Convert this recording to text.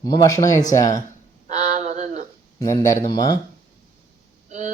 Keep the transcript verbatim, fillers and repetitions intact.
ഉമ്മ ഭക്ഷണം കഴിച്ചാ? ആ, തിന്നു. ഇന്നെന്തായിരുന്നു ഉമ്മ?